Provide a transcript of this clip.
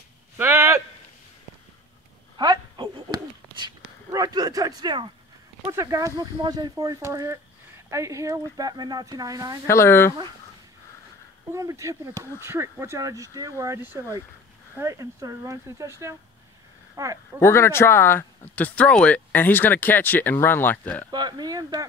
Set. Hut. Oh, oh, oh. Right to the touchdown. What's up, guys? Monkey Maj 44 here, 8 here with Batman 1999. Hello. We're gonna be tipping a cool trick. Watch out I just did where I just said like, hey, and started running to the touchdown. All right. We're gonna try to throw it, and he's gonna catch it and run like that. But me and Batman.